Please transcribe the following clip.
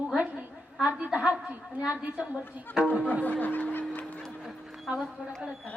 उघडली, अर्धी 10ची आणि अर्धी 100ची. आवाज थोडा कडक करा.